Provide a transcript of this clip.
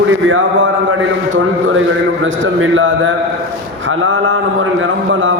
வியாபாரங்களிலும் தொழில்துறைகளிலும் நஷ்டம் இல்லாத ஹலாலான முறையில் நிரம்ப லாபம்.